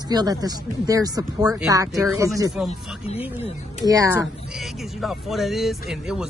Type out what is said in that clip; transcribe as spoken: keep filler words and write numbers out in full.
Feel that the, their support And they coming factor is just from fucking England. Yeah. To Vegas, you know how far that is? And it was.